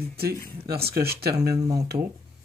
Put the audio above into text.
Lorsque je termine mon tour.